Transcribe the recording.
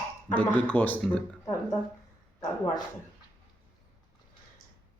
దగ్గు ఎక్కువ వస్తుంది. తాగు, తాగు, తాగు వాటర్.